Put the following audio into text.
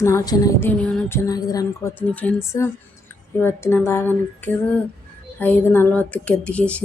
ನಾವು ಚೆನ್ನಾಗಿದ್ದೀವಿ, ನೀವು ಚೆನ್ನಾಗಿದ್ದೀರ ಅನ್ಕೋತೀನಿ ಫ್ರೆಂಡ್ಸ್. ಇವತ್ತಿನ ಲಾಗನಕ್ಕಿದು 5:40ಕ್ಕೆ ಎದ್ದಿಗೇಸಿ.